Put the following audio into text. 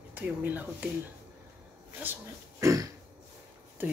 Ito yung Mila Hotel. Kaso nga, ito.